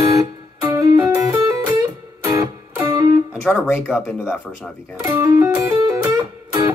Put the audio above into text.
And try to rake up into that first note if you can.